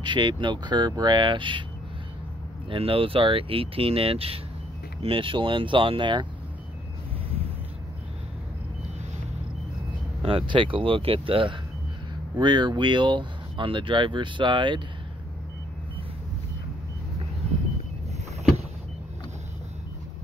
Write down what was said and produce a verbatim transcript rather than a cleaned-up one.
Shape, no curb rash. And those are eighteen inch Michelins on there. Uh, take a look at the rear wheel on the driver's side.